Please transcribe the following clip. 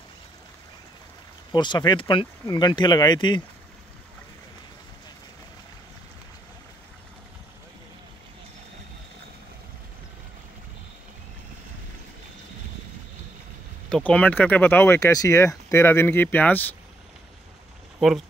और सफ़ेद गंठी लगाई थी। तो कमेंट करके बताओ भाई कैसी है 13 दिन की प्याज। और।